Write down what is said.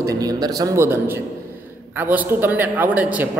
તેની અંદર સંબોધન છે. આ વસ્તુ તમને આવડે જ છે.